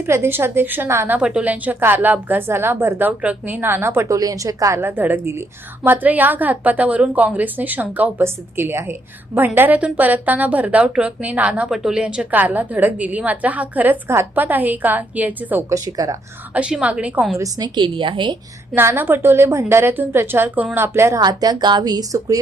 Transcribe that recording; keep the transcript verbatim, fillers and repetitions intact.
प्रदेशाध्यक्ष नाना पटोले यांच्या कारला अपघात झाला. भरधाव ट्रकने नाना पटोले यांच्या कारला धडक दिली. मात्र या घातपातावरून काँग्रेसने शंका उपस्थित केली आहे. भंडाऱ्यातून परतताना भरधाव ट्रकने नाना पटोले यांच्या कारला धडक दिली. मात्र हा खरंच घातपात आहे का, याची चौकशी करा, अशी मागणी काँग्रेसने केली आहे. नाना पटोले भंडाऱ्यातून प्रचार करून आपल्या राहत्या गावी सुकळी.